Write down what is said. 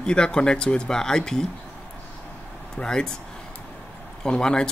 Either connect to it by IP, right, on